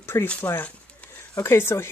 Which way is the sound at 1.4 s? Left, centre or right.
Left.